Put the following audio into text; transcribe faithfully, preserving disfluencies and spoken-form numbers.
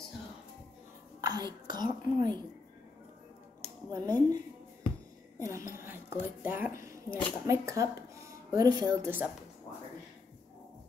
So I got my lemon and I'm gonna like go like that. And I got my cup. We're gonna fill this up with water.